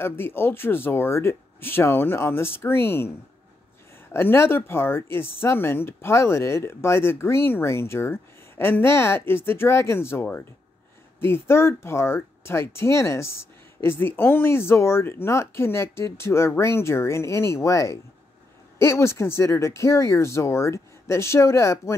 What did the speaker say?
of the Ultrazord shown on the screen. Another part is summoned, piloted by the Green Ranger, and that is the Dragon Zord. The third part, Titanus, is the only Zord not connected to a Ranger in any way. It was considered a carrier Zord that showed up when